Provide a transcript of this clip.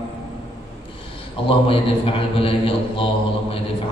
Allahumma ya dafi'al bala ya Allah, Allahumma ya.